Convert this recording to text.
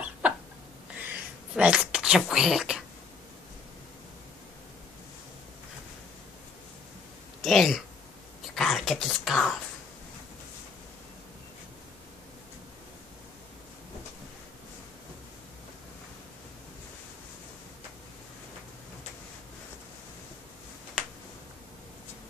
First, get your wig. Then, you gotta get the scarf.